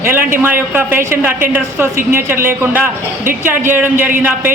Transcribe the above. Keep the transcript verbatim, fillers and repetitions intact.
ఎలాంటి మా యొక్క పేషెంట్ అటెండర్స్తో సిగ్నేచర్ లేకుండా డిశ్చార్జ్ చేయడం జరిగింది. ఆ.